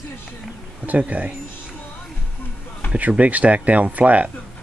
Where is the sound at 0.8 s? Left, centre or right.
Right.